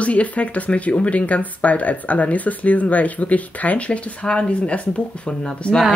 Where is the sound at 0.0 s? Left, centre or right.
Left.